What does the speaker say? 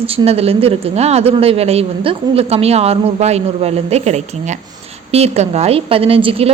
சின்னதுலேருந்து இருக்குங்க. அதனுடைய விலை வந்து உங்களுக்கு கம்மியாக 600 ரூபாய் 500 ரூபாயிலேருந்தே கிடைக்குங்க. பீர்க்கங்காய் 15 கிலோ.